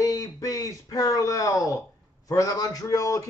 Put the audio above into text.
A base parallel for the Montreal.